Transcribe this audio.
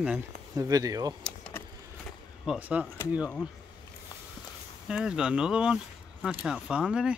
And then the video. What's that? You got one? Yeah, he's got another one. I can't find any.